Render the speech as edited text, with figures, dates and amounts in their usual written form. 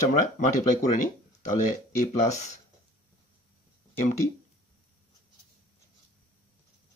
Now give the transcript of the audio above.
আমরা মাল্টিপ্লাই করে নিই, তাহলে এ প্লাস এমটি।